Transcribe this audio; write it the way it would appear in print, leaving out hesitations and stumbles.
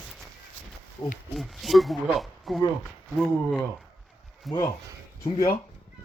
오, 그거 뭐야? 그거 뭐야? 뭐야, 뭐야, 뭐야? 뭐야? 좀비야?